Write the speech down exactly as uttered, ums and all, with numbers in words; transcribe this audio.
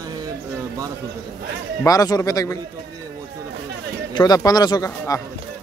बारह सौ रुपये। बारह सौ रुपये तक भी, चौदह पंद्रह सौ का।